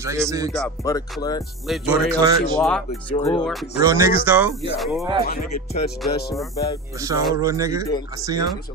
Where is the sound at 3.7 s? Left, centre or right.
Centre.